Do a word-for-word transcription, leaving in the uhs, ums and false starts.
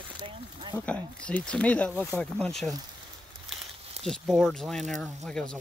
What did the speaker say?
Down. Okay. See, to me that looked like a bunch of just boards laying there, like it was a